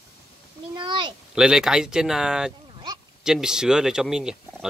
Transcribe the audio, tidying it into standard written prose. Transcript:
Min ơi. Lấy cái trên bịch sữa lấy cho Min kìa.